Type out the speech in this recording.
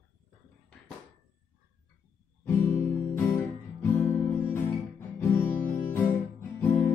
(no speech)